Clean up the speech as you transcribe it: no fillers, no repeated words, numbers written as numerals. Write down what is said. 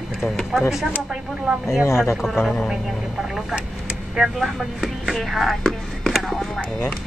Gitu. Nah, terus Pastikan Bapak Ibu telah menyiapkan ini ada kapalnya seluruh dokumen yang diperlukan dan telah mengisi EHAC secara online. Oke.